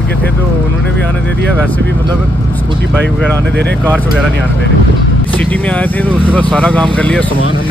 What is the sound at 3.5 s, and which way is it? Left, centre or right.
Speech, right.